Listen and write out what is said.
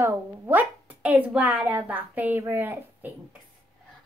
So what is one of my favorite things?